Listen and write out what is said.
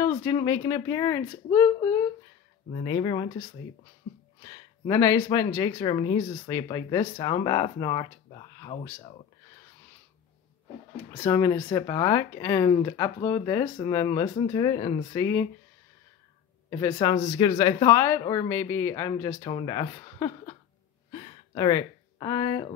Didn't make an appearance. Woo woo. And the neighbor went to sleep. And then I just went in Jake's room and he's asleep. Like, this sound bath knocked the house out. So I'm going to sit back and upload this and then listen to it and see if it sounds as good as I thought, or maybe I'm just tone deaf. All right. I